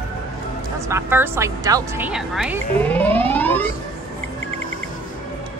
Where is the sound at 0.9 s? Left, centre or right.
Centre.